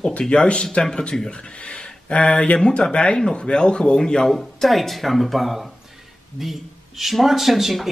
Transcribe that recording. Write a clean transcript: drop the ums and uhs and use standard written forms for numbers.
Op de juiste temperatuur. Jij moet daarbij nog wel gewoon jouw tijd gaan bepalen. Die Smart Sensing.